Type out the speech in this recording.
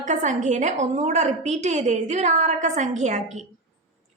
സംഖ്യേനെ ഒന്നുകൂടെ റിപ്പീറ്റ് ചെയ്ത് എഴുതി ഒരു ആറക്ക സംഖ്യയാക്കി.